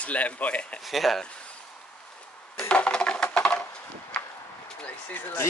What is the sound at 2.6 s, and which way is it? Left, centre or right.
Music, left.